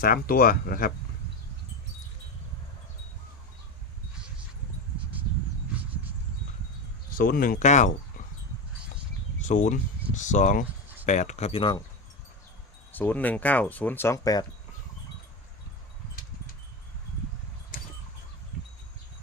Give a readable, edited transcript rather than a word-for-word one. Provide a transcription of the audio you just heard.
3 ตัวนะครับ 019 028 ครับพี่น้อง 019 028